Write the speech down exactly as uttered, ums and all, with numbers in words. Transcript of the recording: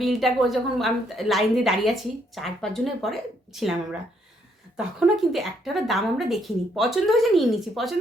বিলটা করে যখন আমি লাইন দিয়ে দাঁড়িয়ে আছি, চার পাঁচজনের পরে ছিলাম আমরা, তখনও কিন্তু একটারও দাম আমরা দেখিনি। পছন্দ হয়েছে নিয়ে নিচ্ছি, পছন্দ।